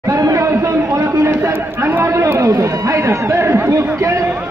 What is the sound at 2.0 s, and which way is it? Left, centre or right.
Chatter, right.